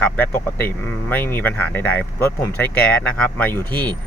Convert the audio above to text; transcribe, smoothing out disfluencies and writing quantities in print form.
ขับได้ปกติไม่มีปัญหาใดๆ รถผมใช้แก๊สนะครับ มาอยู่ที่